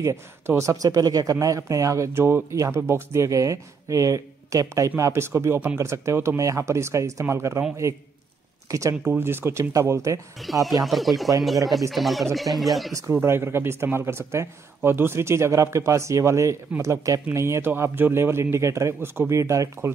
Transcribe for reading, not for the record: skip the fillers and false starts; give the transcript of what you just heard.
है, तो सबसे पहले क्या करना है, अपने यहाँ जो यहाँ पे बॉक्स दिए गए हैं कैप टाइप में, आप इसको भी ओपन कर सकते हो। तो मैं यहाँ पर इसका इस्तेमाल कर रहा हूँ, एक किचन टूल जिसको चिमटा बोलते हैं। आप यहाँ पर कोई कॉइन वगैरह का भी इस्तेमाल कर सकते हैं या स्क्रू ड्राइवर का भी इस्तेमाल कर सकते हैं। और दूसरी चीज़, अगर आपके पास ये वाले मतलब कैप नहीं है तो आप जो लेवल इंडिकेटर है उसको भी डायरेक्ट खोल